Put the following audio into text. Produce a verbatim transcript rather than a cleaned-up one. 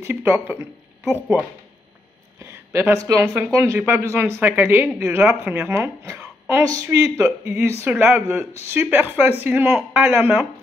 Tip top. Pourquoi? Ben parce qu'en fin de compte, j'ai pas besoin de sac à lait, déjà, premièrement. Ensuite, il se lave super facilement à la main.